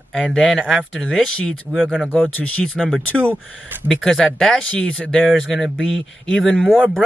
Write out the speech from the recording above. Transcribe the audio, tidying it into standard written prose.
And then after this Sheetz, we're gonna go to Sheetz number 2, because at that Sheetz, there's gonna be even more.